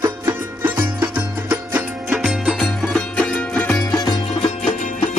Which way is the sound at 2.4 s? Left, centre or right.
Centre.